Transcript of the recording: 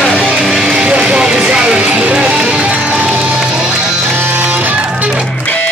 Here for the sirens.